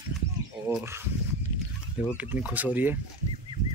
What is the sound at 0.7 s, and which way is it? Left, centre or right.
Speech, centre.